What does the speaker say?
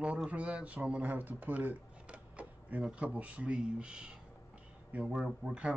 Loader for that, so I'm gonna have to put it in a couple sleeves. You know, we're kind